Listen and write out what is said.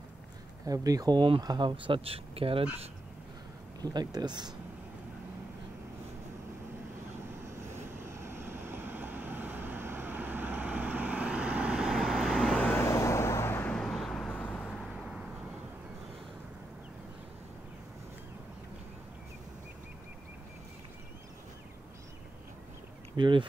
Every home have such garage like this. Beautiful.